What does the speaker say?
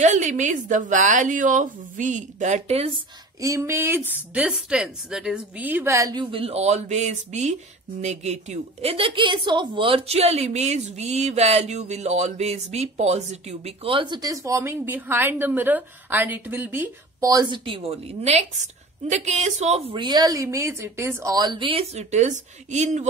Real image, the value of V, that is image distance, that is V value will always be negative. In the case of virtual image, V value will always be positive because it is forming behind the mirror and it will be positive only. Next, in the case of real image, it is always inverted.